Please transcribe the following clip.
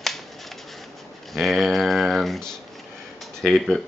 And tape it.